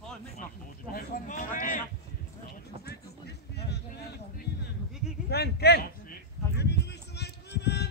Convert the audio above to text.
Geh!